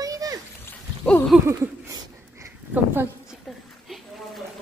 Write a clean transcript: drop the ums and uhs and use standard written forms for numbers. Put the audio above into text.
오, 건방.